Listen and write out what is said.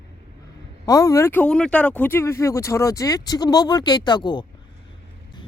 왜 이렇게 오늘따라 고집을 피우고 저러지? 지금 뭐 볼 게 있다고?